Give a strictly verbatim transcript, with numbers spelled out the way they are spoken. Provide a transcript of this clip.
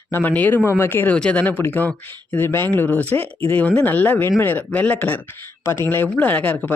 நம்ம நேரு மாமாக்கே ரோஜா தானே பிடிக்கும். இது பெங்களூர் ரோஸு. இது வந்து நல்லா வெண்மை நிறம், வெள்ளை கலர். பார்த்தீங்களா எவ்வளோ அழகாக இருக்குது.